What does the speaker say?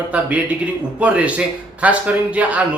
કરતાં 2 ડિગ્રી ઉપર રહેશે. ખાસ કરીને જે આ